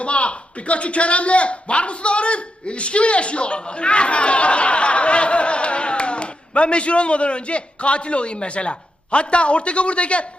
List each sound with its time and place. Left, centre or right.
0.0 s speech: left